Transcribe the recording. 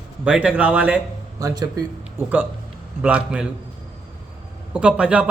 బయటకు రావాలి అని చెప్పి ఒక బ్లాక్మెయిల్, ఒక ప్రజా.